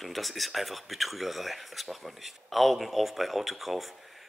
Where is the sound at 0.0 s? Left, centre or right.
Centre.